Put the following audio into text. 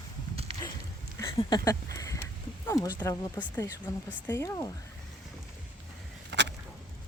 Ну, може, треба було постояти, щоб воно постояло.